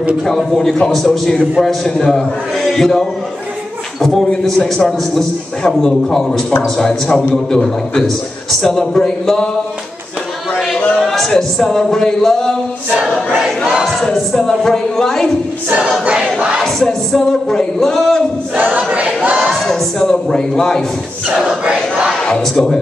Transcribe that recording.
In California called Associated Fresh, and you know, before we get this thing started, let's have a little call and response, all right? This is how we gonna do it, like this. Celebrate love. Celebrate love. I said celebrate love. Celebrate love. I said celebrate life. Celebrate life. I said celebrate love. Celebrate love. I said celebrate life. Celebrate life. All right, let's go ahead.